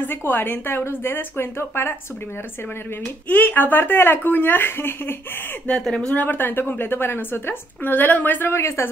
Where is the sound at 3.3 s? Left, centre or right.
Left.